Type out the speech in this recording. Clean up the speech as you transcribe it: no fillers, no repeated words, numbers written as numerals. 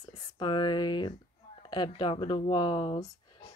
Spine, abdominal walls.